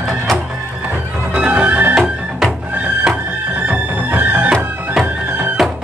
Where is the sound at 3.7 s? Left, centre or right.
Right.